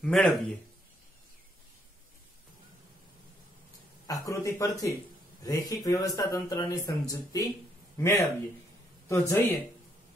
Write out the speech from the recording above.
મેળવીએ. આકૃતિ પરથી રૈખિક વ્યવસ્થા તંત્રની સમજૂતી મેળવીએ. તો જોઈએ.